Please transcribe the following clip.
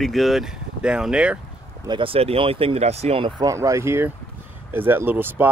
Good down there. Like I said, the only thing that I see on the front right here is that little spot.